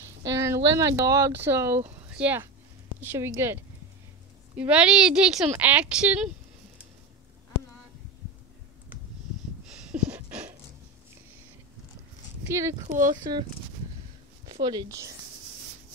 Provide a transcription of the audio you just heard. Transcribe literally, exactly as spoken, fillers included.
And with my dog, so yeah, it should be good. You ready to take some action? I'm not. Let's get a closer footage.